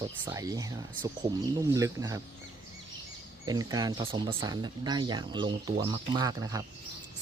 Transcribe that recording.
สดใสสุขุมนุ่มลึกนะครับ เป็นการผสมผสานแบบได้อย่างลงตัวมาก ๆนะครับ